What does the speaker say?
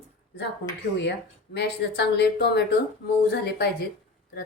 झाकून ठेवूया. मॅश चांगले टोमॅटो मऊ झाले पाहिजेत. तर.